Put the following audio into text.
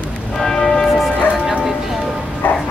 Ist das ein RBB?